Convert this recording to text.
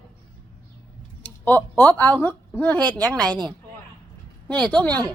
โอบเอาฮึกฮึเฮ็ดหยังไงเนี่ย นี่ต้มยัง